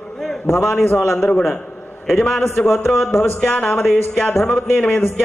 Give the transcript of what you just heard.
భవానీ స్వాములందరూ కూడా యజమానస్య గోత్రోద్భవస్య నామధేయస్య ధర్మపత్ని నిమేధస్య.